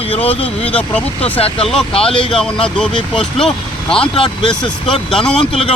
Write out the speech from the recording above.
ఈరోజు వివిధ ప్రభుత్వ శాఖల్లో ఖాళీగా ఉన్న దోబీ పోస్టులు కాంట్రాక్ట్ బేసిస్తో ధనవంతులుగా.